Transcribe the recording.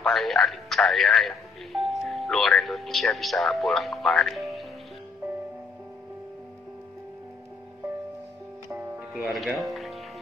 Sampai adik saya yang di luar Indonesia bisa pulang kemari. Keluarga.